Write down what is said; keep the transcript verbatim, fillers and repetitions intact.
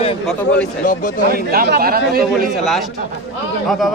কত বলেছে? কত বলেছে লাস্ট?